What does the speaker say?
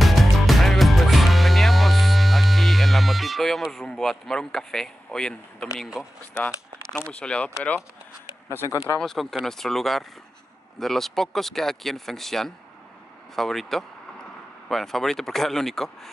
Amigos, pues veníamos aquí en la motito, íbamos rumbo a tomar un café hoy en domingo, está no muy soleado, pero nos encontramos con que nuestro lugar, de los pocos que hay aquí en Fengxian, favorito, bueno, favorito porque era el único,